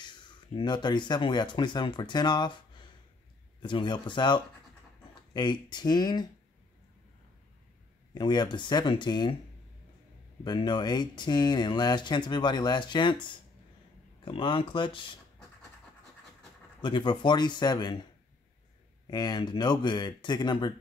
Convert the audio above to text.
No 37. We have 27 for 10 off. Doesn't really help us out. 18. And we have the 17. But no 18. And last chance, everybody. Last chance. Come on, Klutch. Looking for 47. And no good. Ticket number